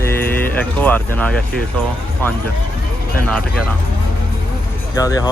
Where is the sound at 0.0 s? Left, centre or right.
Centre.